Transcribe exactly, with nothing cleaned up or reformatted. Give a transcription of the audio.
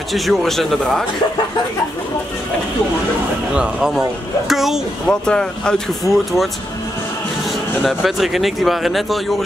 Het is Joris en de Draak. Nou, allemaal kul wat daar uitgevoerd wordt. En uh, Patrick en ik die waren net al Joris.